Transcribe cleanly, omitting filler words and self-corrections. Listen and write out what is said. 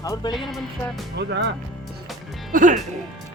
ಅವ್ರು ಬೆಳಗ್ಗೆನೆ ಬಂದ್ರು ಸರ್. ಹೌದಾ?